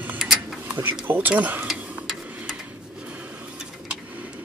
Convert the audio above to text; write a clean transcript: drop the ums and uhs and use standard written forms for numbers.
Put your bolt in.